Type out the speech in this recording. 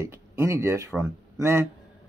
Take any dish from meh.